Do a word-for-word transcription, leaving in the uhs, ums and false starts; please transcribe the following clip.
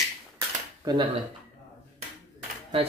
Cân nặng này.